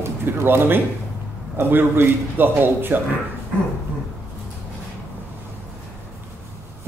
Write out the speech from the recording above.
Deuteronomy, and we'll read the whole chapter.